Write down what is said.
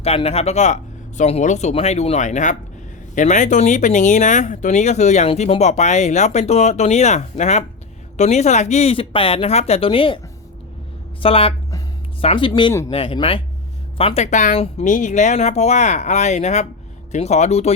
กันนะครับ แล้วก็ส่งหัวลูกสูบมาให้ดูหน่อยนะครับ เห็นไหมตัวนี้เป็นอย่างนี้นะ ตัวนี้ก็คืออย่างที่ผมบอกไปแล้วเป็นตัวนี้ล่ะนะครับ ตัวนี้สลัก 28 นะครับ แต่ตัวนี้ สลัก 30 มิลเนี่ยเห็นไหม ความแตกต่างมีอีกแล้วนะครับ เพราะว่าอะไรนะครับ ถึงขอดูตัว